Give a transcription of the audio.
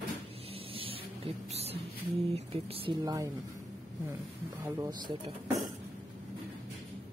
Pepsi, Pepsi lime, ভালো আছে এটা।